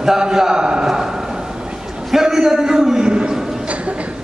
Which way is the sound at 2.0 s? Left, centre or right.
Centre.